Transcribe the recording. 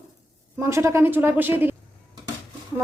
মাংসটাকে আমি চুলায় বসিয়ে দিলাম।